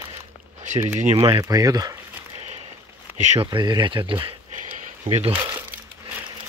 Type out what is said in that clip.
В середине мая поеду еще проверять одну беду.